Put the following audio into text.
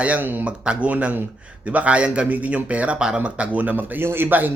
Kayang magtago ng, 'di ba? Kayang gamitin yung pera para magtago ng magtago. Yung iba.